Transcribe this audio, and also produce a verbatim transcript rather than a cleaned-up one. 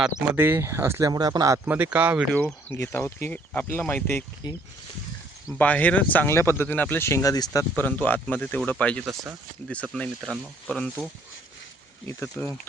आतमध्ये असल्यामुळे आपण आतमध्ये का व्हिडिओ घेत आहोत की आपल्याला माहिती आहे की बाहेर चांगल्या पद्धतीने आपल्या शेंगा दिसतात, परंतु आतमध्ये तेवढं पाहिजे तसं दिसत नाही मित्रांनो. परंतु इथं तो.